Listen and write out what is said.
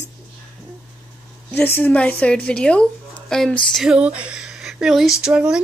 This is my third video. I'm still really struggling.